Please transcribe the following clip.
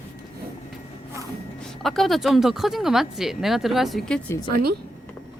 아까보다 좀 더 커진 거 맞지? 내가 들어갈 수 있겠지, 이제? 아니.